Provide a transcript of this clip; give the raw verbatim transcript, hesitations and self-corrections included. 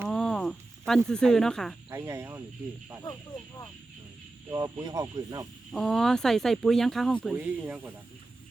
อ๋อ ปั่นซื่อๆเนาะค่ะ ไถใหญ่เฮานี่ที่ปั่น แต่ว่าปุ๋ยห้องพื้นน้ำ อ๋อใส่ใส่ปุ๋ยหยังคะห้องพื้น ปุ๋ยอีหยังก่อนล่ะ